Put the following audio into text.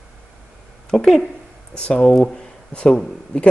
Okay, so we can